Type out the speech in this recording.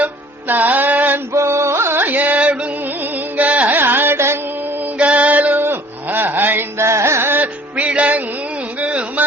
நான் போயடுங்க அடங்கலும் ஆய்ந்த விளங்கு.